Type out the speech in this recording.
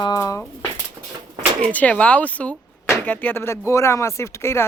એ છે વાવશું, કારણ કે અત્યારે તો બધા ગોરામાં શિફ્ટ કર્યા.